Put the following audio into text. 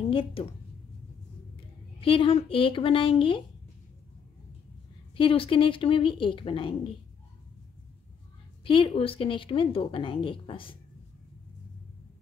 2, फिर हम एक बनाएंगे, फिर उसके नेक्स्ट में भी एक बनाएंगे, फिर उसके नेक्स्ट में दो बनाएंगे एक पास।